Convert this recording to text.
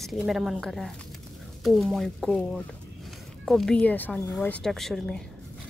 इसलिए मेरा मन कर रहा है। ओ my God, कभी ऐसा नहीं हुआ इस टेक्सचर में।